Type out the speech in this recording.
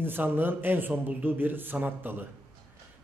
İnsanlığın en son bulduğu bir sanat dalı.